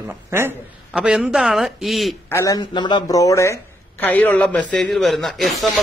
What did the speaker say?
അപ്പൊ എന്താണ് ഈ അലൻ നമ്മുടെ ബ്രോടെ കയ്യിലുള്ള മെസ്സേജിൽ വരുന്ന SMS?